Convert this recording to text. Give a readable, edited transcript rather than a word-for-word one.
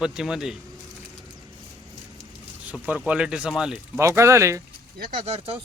पत्तीमध्ये super क्वालिटीचा माल आहे. भाव काय झाले? 1064.